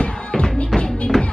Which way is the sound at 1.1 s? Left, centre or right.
Centre.